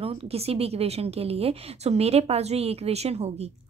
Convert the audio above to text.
किसी भी इक्वेशन के लिए, सो मेरे पास जो ये इक्वेशन होगी।